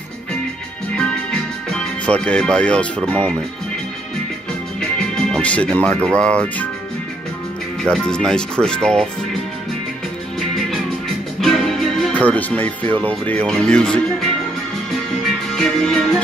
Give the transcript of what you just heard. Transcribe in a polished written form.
Fuck everybody else for the moment. I'm sitting in my garage. Got this nice Christoph. Curtis Mayfield over there on the music.